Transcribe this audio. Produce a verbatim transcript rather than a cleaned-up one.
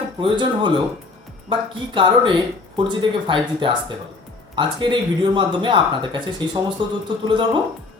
প্রয়োজন হলো বা কি কারণে ফোর জি থেকে ফাইভ জিতে আসতে হলো, আজকের এই ভিডিওর মাধ্যমে আপনাদের কাছে সেই সমস্ত তথ্য তুলে ধরবো।